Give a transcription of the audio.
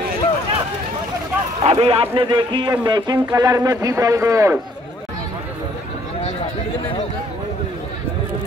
अभी आपने देखी ये मैचिंग कलर में थी बैलजोड़।